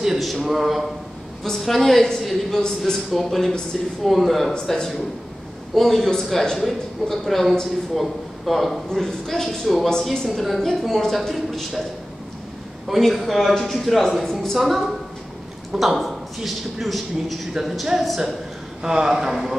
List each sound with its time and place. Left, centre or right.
0.0 s a woman's voice: centre
12.8 s a woman's voice: centre